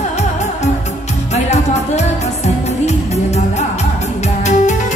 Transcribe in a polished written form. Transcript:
Mai la toată casa Marie, la la la.